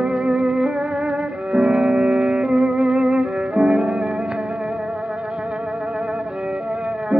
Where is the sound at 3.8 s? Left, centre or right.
Right.